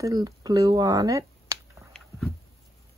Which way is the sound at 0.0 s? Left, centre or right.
Centre.